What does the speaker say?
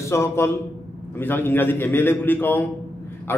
সদস্যসকল, আমি যাক ইংৰাজীত MLA বুলি কওঁ। আৰু।